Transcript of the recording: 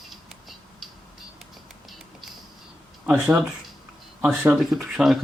Aşağıdaki tuş.